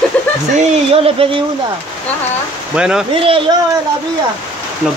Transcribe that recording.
Sí, yo le pedí una. Ajá. Bueno. Mire, yo en la vía. Nos